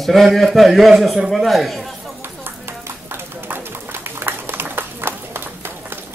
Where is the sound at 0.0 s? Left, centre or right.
Centre.